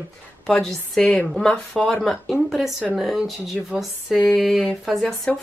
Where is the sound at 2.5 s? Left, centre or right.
Centre.